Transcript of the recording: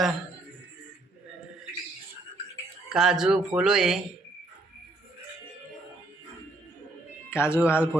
કાજુ follow એ કાજુ હાલ.